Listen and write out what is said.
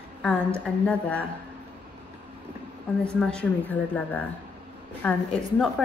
And another on this mushroomy coloured leather. And it's not very